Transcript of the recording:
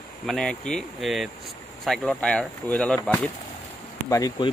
মানে কি, চাইকেলৰ টায়াৰ, তো এইডালত বাৰীত কৰি।